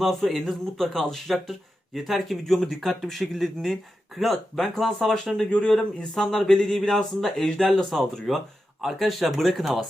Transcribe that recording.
Bundan sonra eliniz mutlaka alışacaktır. Yeter ki videomu dikkatli bir şekilde dinleyin. Ben klan savaşlarında görüyorum. İnsanlar belediye binasında ejderle saldırıyor. Arkadaşlar, bırakın hava.